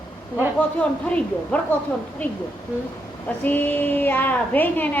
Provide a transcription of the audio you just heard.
ભડકો થયો ને ઠરી ગયો, ભડકો થયો ને ઠરી ગયો. પછી આ ભેઈને.